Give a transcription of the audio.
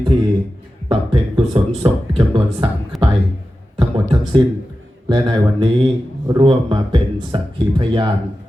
ธีบำเพ็ญกุศลศพจำนวน3ไปทั้งหมดทั้งสิ้น และในวันนี้ร่วมมาเป็นสักขีพยาน